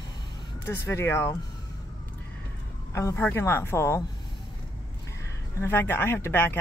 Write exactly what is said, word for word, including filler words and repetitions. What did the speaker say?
This video of the parking lot full and the fact that I have to back